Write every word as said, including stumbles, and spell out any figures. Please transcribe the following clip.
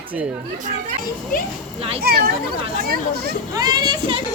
লাইটটার জন্য।